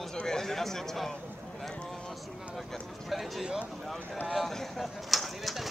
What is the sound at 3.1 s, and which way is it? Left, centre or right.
Speech, centre.